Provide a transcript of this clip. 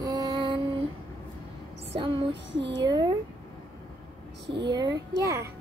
And some here, here, yeah.